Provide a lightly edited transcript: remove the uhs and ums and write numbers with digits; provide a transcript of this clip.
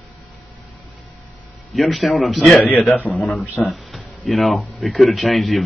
You understand what I'm saying? Yeah, definitely, 100%. You know, it could have changed the